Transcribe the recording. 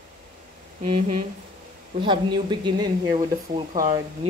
We have new beginning here with the Fool card.